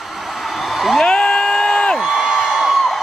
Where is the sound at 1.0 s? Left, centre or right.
Centre.